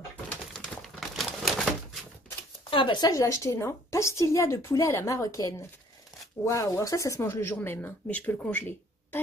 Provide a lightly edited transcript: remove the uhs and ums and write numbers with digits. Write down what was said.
Ah bah ça, je l'ai acheté, non? Pastilla de poulet à la marocaine. Waouh, alors ça, ça se mange le jour même, hein, mais je peux le congeler.